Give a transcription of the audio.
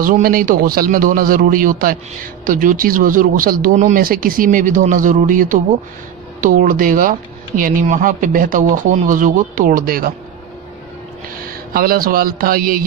वज़ू में नहीं तो गुस्ल में धोना ज़रूरी होता है। तो जो चीज़ वज़ू और गुस्ल दोनों में से किसी में भी धोना ज़रूरी है तो वो तोड़ देगा, यानी वहाँ पे बहता हुआ खून वज़ू को तोड़ देगा। अगला सवाल था ये।